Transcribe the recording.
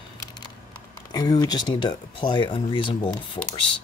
Maybe we just need to apply unreasonable force.